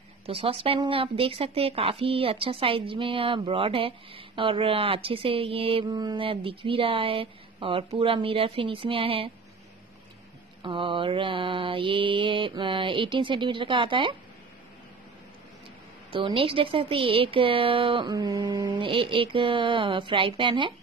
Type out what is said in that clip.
तो sauce pan आप देख सकते हैं काफ़ी अच्छा साइज में ब्रॉड है और अच्छे से ये दिख भी रहा है और पूरा मिरर फिनिश में है। और ये 18 सेंटीमीटर का आता है। तो नेक्स्ट देख सकते हैं एक फ्राई पैन है।